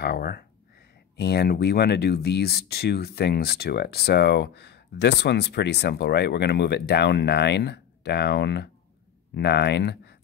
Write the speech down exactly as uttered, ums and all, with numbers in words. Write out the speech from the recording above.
Power. And we want to do these two things to it. So this one's pretty simple, right? We're going to move it down nine, down nine.